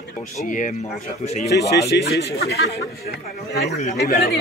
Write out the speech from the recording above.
O siem o se tu sei uguale. Sì, sì, sì, sì, sì, sì.